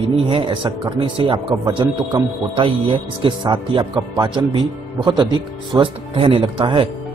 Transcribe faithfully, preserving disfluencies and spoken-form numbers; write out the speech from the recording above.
पीनी है। ऐसा करने से आपका वजन तो कम होता ही है, इसके साथ ही आपका पाचन भी बहुत अधिक स्वस्थ रहने लगता है।